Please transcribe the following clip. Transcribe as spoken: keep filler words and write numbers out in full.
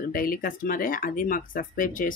Daily కస్టమరే, అది మాకు subscribe చేసి.